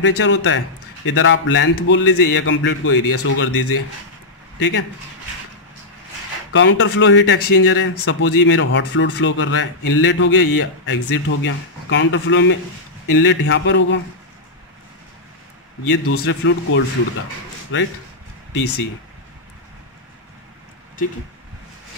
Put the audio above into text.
Temperature होता है। इधर आप लेंथ बोल लीजिए या कंप्लीट को एरिया शो कर दीजिए, ठीक है। Counter flow heat exchanger है, सपोज ये मेरा hot fluid flow कर रहा है, इनलेट हो गया, ये एग्जिट हो गया। काउंटर फ्लो में इनलेट यहाँ पर होगा, ये दूसरे fluid cold fluid का, राइट, TC, ठीक है।